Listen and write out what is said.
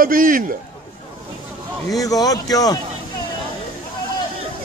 Pin! Nico, occhio!